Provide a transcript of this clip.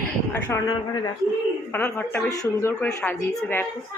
আর স্বর্ণার ঘরে দেখো, স্বর্ণার ঘরটা বেশ সুন্দর করে সাজিয়েছে দেখো।